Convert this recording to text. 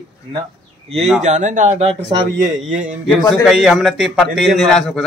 ना, यही जाने डॉक्टर साहब, ये इनके कही हमने पर 3 दिन।